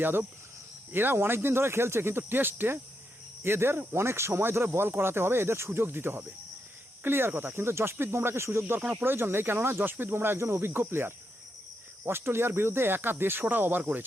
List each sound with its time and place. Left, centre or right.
0.0 s speech: right
8.8 s speech: right
9.0 s speech: right